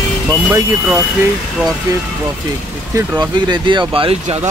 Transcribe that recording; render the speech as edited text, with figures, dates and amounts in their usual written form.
बम्बई की traffic traffic traffic, इतनी traffic रहती है और बारिश ज़्यादा।